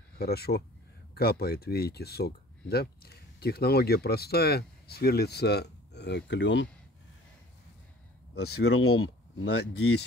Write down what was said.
Хорошо капает, видите, сок, да? Технология простая. Сверлится клен сверлом на 10.